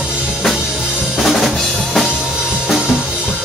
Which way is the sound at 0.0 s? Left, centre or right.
Right.